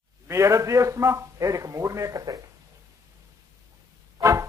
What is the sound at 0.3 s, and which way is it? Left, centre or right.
A man's voice, right.